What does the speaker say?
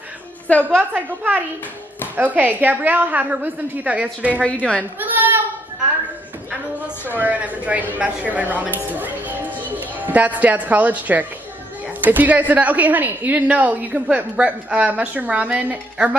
So go outside, go potty. Okay, Gabrielle had her wisdom teeth out yesterday. How are you doing? Hello. I'm a little sore and I'm enjoying mushroom and ramen soup. That's Dad's college trick. Yeah. If you guys did not, okay, honey, you didn't know you can put mushroom ramen or